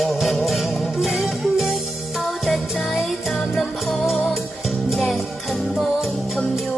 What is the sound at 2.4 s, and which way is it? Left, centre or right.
Music, centre.